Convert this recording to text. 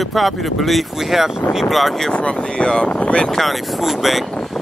Popular belief, we have some people out here from the Marin County Food Bank.